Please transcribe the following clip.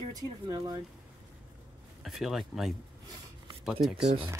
Giratina from that line. I feel like my buttocks are.